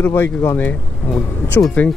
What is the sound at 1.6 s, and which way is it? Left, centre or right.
Speech, left.